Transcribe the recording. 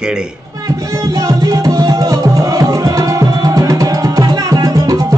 Gẹ̀rẹ̀.